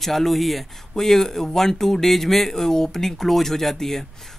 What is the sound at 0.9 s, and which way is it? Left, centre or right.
Speech, centre.